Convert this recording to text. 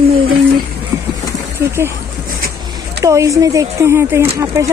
मिल जाएंगे, ठीक है। टॉयज़ में देखते हैं तो यहाँ पर।